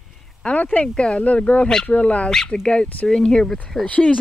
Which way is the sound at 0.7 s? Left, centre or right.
Left.